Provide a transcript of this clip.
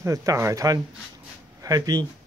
这大海滩，海边。